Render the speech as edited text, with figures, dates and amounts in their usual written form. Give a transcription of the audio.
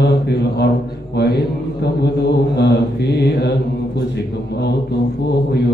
في الأرض وإن تبدوا ما في أنفسكم أو تخفوه.